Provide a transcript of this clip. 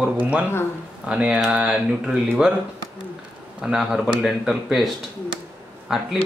Woman અને આ ન્યુટ્રી liver અને આ herbal dental paste, આટલી.